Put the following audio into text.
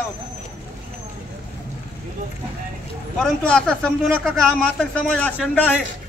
परंतु असं समजू नका का हा मातंग समाज हा शेंडा आहे.